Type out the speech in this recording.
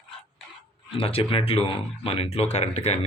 నాకు చెప్పినట్లు మన ఇంట్లో కరెంట్ కానీ.